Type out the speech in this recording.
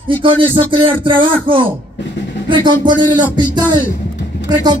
Y con eso crear trabajo, recomponer el hospital, recomponer.